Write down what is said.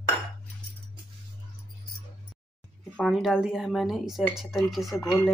पानी डाल दिया है मैंने, इसे अच्छे तरीके से घोल लें।